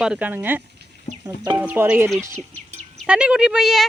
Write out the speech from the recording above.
இருக்கானுங்க. உனக்கு பாருங்க, பொறை ஏறிடுச்சு. தண்ணி கூட்டி போயே.